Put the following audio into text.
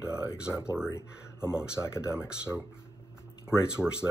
exemplary amongst academics. So great source there.